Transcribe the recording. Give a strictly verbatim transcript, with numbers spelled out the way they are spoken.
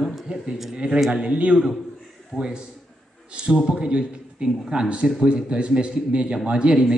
Yo le regalé el libro, pues supo que yo tengo cáncer, pues entonces me, me llamó ayer y me